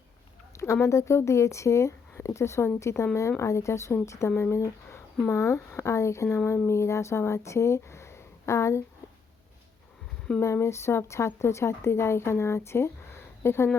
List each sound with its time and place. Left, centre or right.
0.5 s speech: left
10.4 s speech: left